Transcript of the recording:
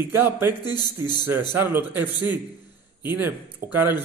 Ειδικά παίκτης της Charlotte FC είναι ο Κάραλης.